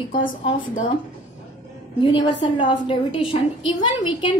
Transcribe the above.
Because of the universal law of gravitation, even we can.